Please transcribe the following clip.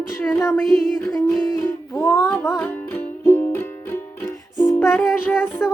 Чином їхній Вова спереже.